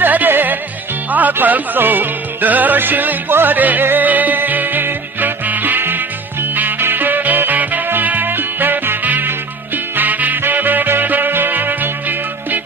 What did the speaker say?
አካል ሰው ደረሽልኝ ኮዴ።